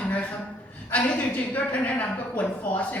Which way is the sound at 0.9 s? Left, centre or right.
Left.